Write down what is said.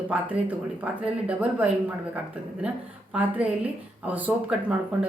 ಪಾತ್ರೆ ತೊಗೊಳ್ಳಿ. ಪಾತ್ರೆಯಲ್ಲಿ ಡಬಲ್ ಬಾಯ್ಲಿಂಗ್ ಮಾಡಬೇಕಾಗ್ತದೆ. ಅದನ್ನು ಪಾತ್ರೆಯಲ್ಲಿ ಅವು ಸೋಪ್ ಕಟ್ ಮಾಡ್ಕೊಂಡು.